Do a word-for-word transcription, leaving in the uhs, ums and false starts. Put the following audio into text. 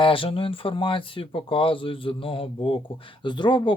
Обмежену інформацію показують з одного боку, з другого боку.